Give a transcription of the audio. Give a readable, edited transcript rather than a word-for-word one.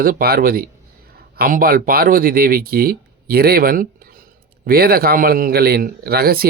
பார்வதி. அம்பாள் பார்வதி தேவிக்கு இறைவன் வேத காமங்களின் ரகசிய.